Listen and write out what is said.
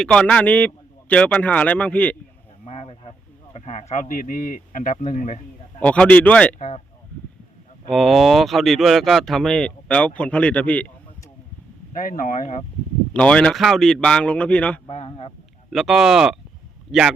ก่อนหน้านี้เจอปัญหาอะไรบ้างพี่ โอ้โหมากเลยครับ ปัญหาข้าวดีดนี่อันดับหนึ่งเลย อ๋อข้าวดีดด้วย ครับ อ๋อข้าวดีดด้วยแล้วก็ทำให้แล้วผลผลิตนะพี่ ได้น้อยครับ น้อยนะข้าวดีดบางลงนะพี่เนาะ บ้างครับ แล้วก็อยาก